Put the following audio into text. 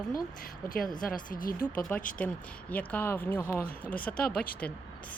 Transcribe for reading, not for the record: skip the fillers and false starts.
Давно. От я зараз відійду, побачите, яка в нього висота, бачите,